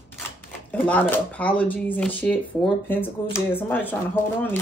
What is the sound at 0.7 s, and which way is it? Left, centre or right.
Speech, centre.